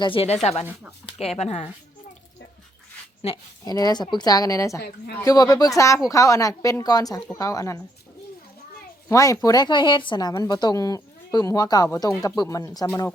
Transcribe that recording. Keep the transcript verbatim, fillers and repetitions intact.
จะเช็ดได้สับอันนี้แก้ปัญหา เนี่ยเห็นได้สับปรึกษากันได้สับคือบ่ไปปรึกษาผู้เขาอันนั้นเป็นก้อนสักผู้เขาอันนั้นน่ะ ห้วยผู้ได้เคยเฮ็ดสนะมันบ่ตรงปึ้มหัวเก่าบ่ตรงกับปึ้มมันสมโน